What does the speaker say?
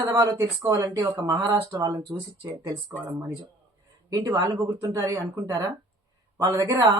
చదవాలో తెలుసుకోవాలంటే ఒక మహారాష్ట్ర వాళ్ళని చూసి తెలుసుకోవాలమ్మా. నిజం. ఏంటి వాళ్ళని పొగుడుతుంటారు అనుకుంటారా? వాళ్ళ దగ్గర.